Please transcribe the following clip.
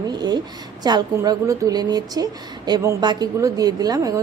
আমি এই চাল কুমড়াগুলো তুলে নিচ্ছি এবং বাকিগুলো দিয়ে দিলাম। এবং